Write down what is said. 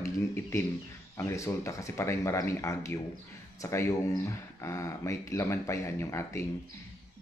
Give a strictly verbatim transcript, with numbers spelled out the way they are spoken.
Magiging itim ang resulta kasi parang maraming agyo. Saka yung uh, may laman pa yan yung ating.